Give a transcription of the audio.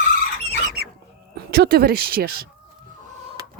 Чого ти верещиш?